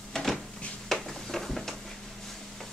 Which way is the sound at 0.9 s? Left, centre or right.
Centre.